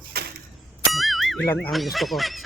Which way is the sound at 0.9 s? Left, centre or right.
Centre.